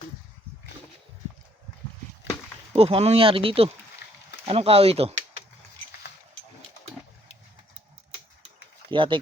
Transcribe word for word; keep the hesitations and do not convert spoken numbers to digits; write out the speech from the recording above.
Oh, anong nangyari dito? Anong kahoy ito? Tiyate.